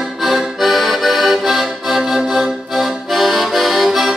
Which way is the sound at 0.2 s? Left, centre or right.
Centre.